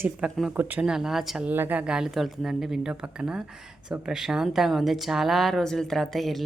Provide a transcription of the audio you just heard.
Seat పక్కన కూర్చొని అలా చల్లగా గాలి తోలుతుందండి విండో పక్కన. సో ప్రశాంతంగా ఉంది. చాలా రోజుల తర్వాత.